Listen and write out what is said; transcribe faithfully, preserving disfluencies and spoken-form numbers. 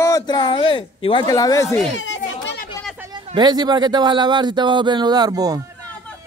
Otra vez. Igual que la Bessie. Bessie, ¿para qué te vas a lavar si te vas a enlodar vos?